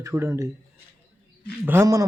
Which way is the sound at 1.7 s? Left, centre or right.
Right.